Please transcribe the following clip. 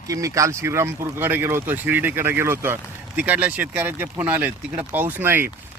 की मी काल श्रीरामपूरकडे गेलो होतो, शिर्डीकडे गेलो होतो, तिकडल्या शेतकऱ्यांचे फोन आले, तिकडे पाऊस नाही.